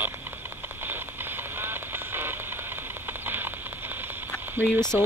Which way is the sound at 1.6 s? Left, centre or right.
Right.